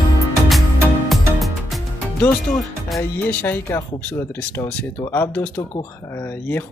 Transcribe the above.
दोस्तों ये शाही का खूबसूरत रेस्ट हाउस है। तो आप दोस्तों को ये।